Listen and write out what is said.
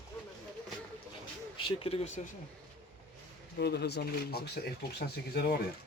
Fişekleri göstersene. Burada hızlandır bizi. Aksa F98'ler var ya.